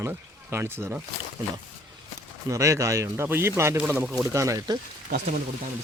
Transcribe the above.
കാണിച്ചു തരാം. ഉണ്ടോ, നിറയെ കായുണ്ട്. അപ്പോൾ ഈ പ്ലാന്റ് കൂടെ നമുക്ക് കൊടുക്കാനായിട്ട് കസ്റ്റമറിന് കൊടുക്കാൻ വേണ്ടി.